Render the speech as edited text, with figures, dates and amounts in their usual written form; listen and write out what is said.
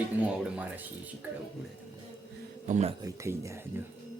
ન આવડે, મારે શીખડાવવું પડે તમને. હમણાં કઈ થઈ જાય જો.